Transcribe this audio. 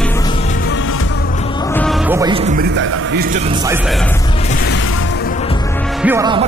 ಒಬ್ಬ ಇಷ್ಟು ಮೆರಿತಾ ಇದ್ದಾನೆ, ಇಷ್ಟು ಜನ ಸಾಯಿಸ್ತಾ ಇದ್ದಾನೆ, ನೀವು ಆರಾಮ.